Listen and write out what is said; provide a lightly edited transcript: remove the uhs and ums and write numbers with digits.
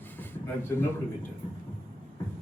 నాకు చిన్నప్పుడు పెట్టారు.